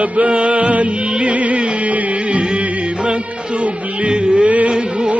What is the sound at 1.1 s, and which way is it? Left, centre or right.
Music, right.